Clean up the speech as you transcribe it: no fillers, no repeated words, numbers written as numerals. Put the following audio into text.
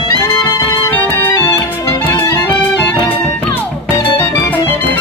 (no speech)